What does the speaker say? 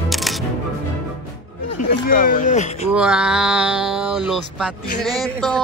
¡Wow! Los patinetos.